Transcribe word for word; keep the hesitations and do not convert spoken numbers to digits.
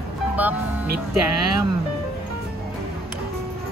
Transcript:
บอม มิดแจม